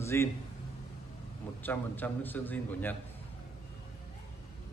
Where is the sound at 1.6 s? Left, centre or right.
Centre.